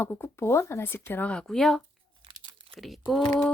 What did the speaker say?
쿠폰 하나씩 들어가고요. 그리고